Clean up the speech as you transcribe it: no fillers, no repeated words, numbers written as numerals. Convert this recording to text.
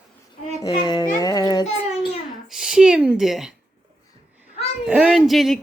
Evet. Evet. Küçükler oynayamaz. Şimdi öncelik.